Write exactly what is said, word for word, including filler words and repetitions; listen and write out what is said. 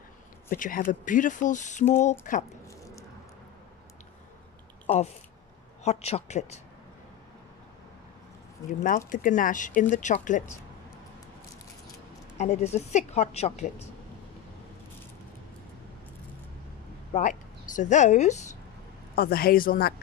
But you have a beautiful small cup of hot chocolate. You melt the ganache in the chocolate, and it is a thick hot chocolate. Right, so those are the hazelnut.